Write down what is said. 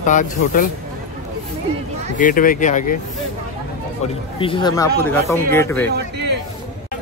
ताज hotel gateway के आगे, और पीछे से मैं आपको दिखाता हूँ गेटवे।